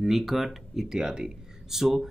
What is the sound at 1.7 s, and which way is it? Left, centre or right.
Speech, centre.